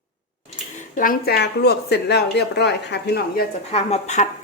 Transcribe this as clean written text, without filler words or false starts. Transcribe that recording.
หลังจากลวกเสร็จแล้วเรียบร้อยค่ะ พี่น้องอยากจะพามาผัด